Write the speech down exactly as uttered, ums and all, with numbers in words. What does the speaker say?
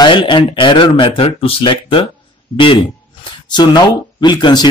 Trial and error method to select the bearing. So now we'll consider.